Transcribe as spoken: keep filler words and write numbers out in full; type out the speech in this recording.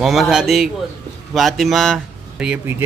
मोहम्मद सादिक, फातिमा, ये पीछे।